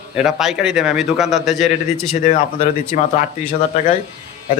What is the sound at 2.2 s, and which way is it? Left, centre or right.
Speech, left.